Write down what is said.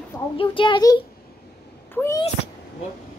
Follow you, Daddy? Please? What?